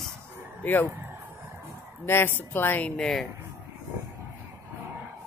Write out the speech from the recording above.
Big old NASA plane there.